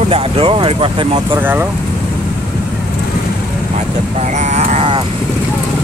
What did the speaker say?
Ndak ado, dikuasai motor galo. Macet parah.